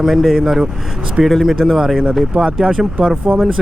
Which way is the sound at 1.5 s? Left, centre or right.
Centre.